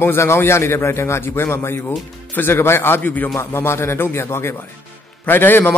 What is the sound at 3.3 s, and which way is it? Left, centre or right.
Speech, left.